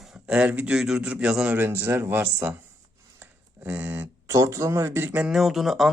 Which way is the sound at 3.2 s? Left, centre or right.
Right.